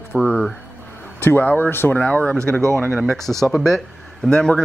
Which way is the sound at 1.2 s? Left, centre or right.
Left.